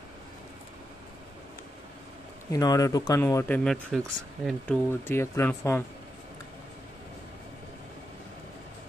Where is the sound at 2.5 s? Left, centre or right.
Centre.